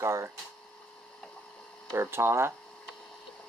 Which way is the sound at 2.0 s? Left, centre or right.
Right.